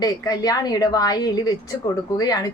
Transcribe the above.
കല്യാണിയുടെ വായിൽ വെച്ച് കൊടുക്കുകയാണ്.